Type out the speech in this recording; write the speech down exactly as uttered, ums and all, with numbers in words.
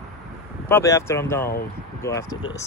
Probably after I'm done, I'll go after this.